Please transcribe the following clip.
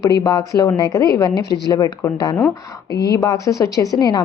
ఇప్పుడు ఈ బాక్స్లో ఉన్నాయి కదా, ఇవన్నీ ఫ్రిడ్జ్లో పెట్టుకుంటాను. ఈ బాక్సెస్ వచ్చేసి నేను.